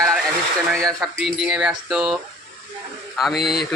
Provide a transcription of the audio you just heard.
Assistant manager সব প্রিন্টিংয়ে ব্যস্ত। আমি একটু।